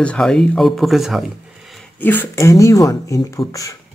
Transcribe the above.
Is high, output is high. If any one input